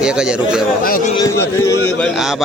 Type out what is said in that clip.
1000 રૂપિયા ભાવ. આ.